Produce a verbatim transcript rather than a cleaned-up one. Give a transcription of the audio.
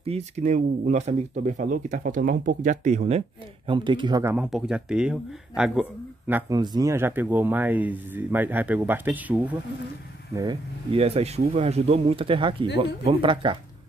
Piso, que nem o, o nosso amigo também falou, que tá faltando mais um pouco de aterro, né? É. Vamos ter que jogar mais um pouco de aterro. Uhum. Na Agora, cozinha. Na cozinha já pegou mais, mais, já pegou bastante chuva, uhum. né? E essa chuva ajudou muito a aterrar aqui. Uhum. Vamos para cá.